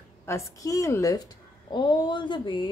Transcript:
A ski lift all the way